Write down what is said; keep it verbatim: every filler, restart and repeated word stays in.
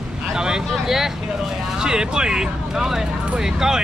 六个，七个、八个、九个、八个、九个。